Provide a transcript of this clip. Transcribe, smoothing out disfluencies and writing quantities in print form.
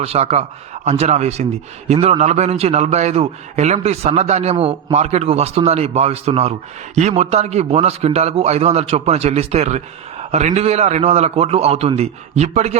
శాఖ అంచనా వేసింది. ఇందులో 40 నుంచి 45 ఎల్ఎంటీ సన్నధాన్యము మార్కెట్కు వస్తుందని భావిస్తున్నారు. ఈ మొత్తానికి బోనస్ క్వింటాలకు 500 చొప్పున చెల్లిస్తే 2,200 కోట్లు అవుతుంది. ఇప్పటికే.